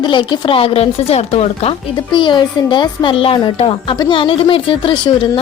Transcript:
ഇതിലേക്ക് ഫ്രാഗ്രൻസ് ചേർത്ത് കൊടുക്കാം. ഇത് പിയേഴ്സിന്റെ സ്മെല്ലാണ് കേട്ടോ. അപ്പൊ ഞാനിത് മേടിച്ചത് തൃശ്ശൂരിൽ.